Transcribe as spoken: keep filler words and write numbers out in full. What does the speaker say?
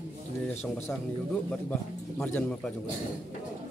Ki song basang ni yudu bat ba marjan ma pa jong.